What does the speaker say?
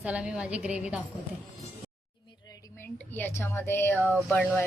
चला, मी माझी ग्रेव्ही दाखवते. मी रेडीमेड याच्यामध्ये.